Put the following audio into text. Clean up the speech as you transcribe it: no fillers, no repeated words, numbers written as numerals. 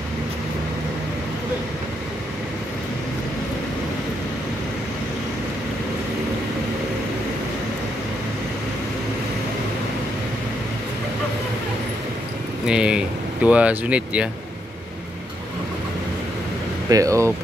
Nih, dua unit ya. PO.